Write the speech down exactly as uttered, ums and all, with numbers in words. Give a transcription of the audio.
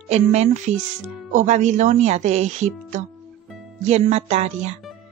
En Menfis o Babilonia de Egipto, y en Mataria.